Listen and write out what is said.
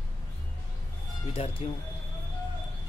विद्यार्थियों।